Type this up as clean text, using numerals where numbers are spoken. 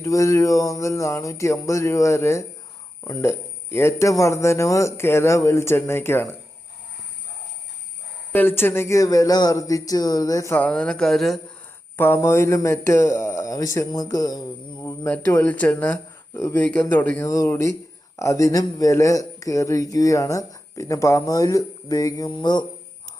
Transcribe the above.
20 രൂപ മുതൽ 450 രൂപ വരെ ഉണ്ട്. ഏറ്റവും വർധനവ് കേര വെളിച്ചെണ്ണയ്ക്കാണ്. വെളിച്ചെണ്ണയ്ക്ക് വില വർദ്ധിച്ചു. വെറുതെ സാധാരണക്കാർ പാം ഓയിലും മറ്റ് ആവശ്യങ്ങൾക്ക് മറ്റ് വെളിച്ചെണ്ണ ഉപയോഗിക്കാൻ തുടങ്ങിയതോടുകൂടി അതിനും വില കയറിയിരിക്കുകയാണ്. പിന്നെ പാം ഓയിൽ ഉപയോഗിക്കുമ്പോൾ.